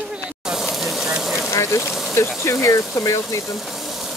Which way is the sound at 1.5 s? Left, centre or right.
Left.